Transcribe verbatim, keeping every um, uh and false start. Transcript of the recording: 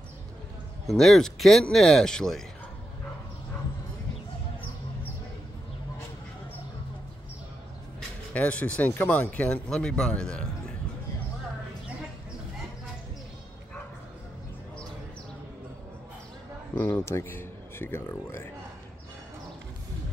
And there's Kent and Ashley. Ashley's saying, come on, Kent, let me buy that. I don't think she got her way.